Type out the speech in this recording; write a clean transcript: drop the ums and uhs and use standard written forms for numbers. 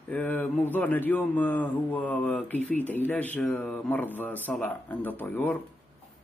موضوعنا اليوم هو كيفية علاج مرض الصلع عند الطيور.